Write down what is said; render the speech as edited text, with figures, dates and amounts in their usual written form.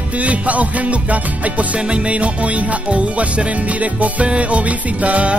Ha ohenduka aipo che naiméirõ oĩha oúva che rembirekópe ovisita.